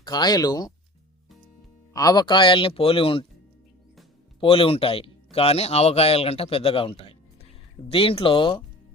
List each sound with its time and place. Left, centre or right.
0.0 s speech: centre
1.9 s speech: centre
4.4 s speech: centre